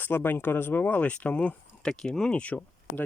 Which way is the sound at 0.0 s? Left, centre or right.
Left.